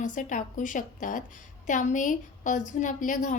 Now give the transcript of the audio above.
असं टाकू शकतात, त्यामुळे अजून आपल्या घावणे.